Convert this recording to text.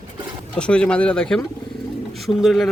দর্শক, এই যে মাদিরা দেখেন, সুন্দর।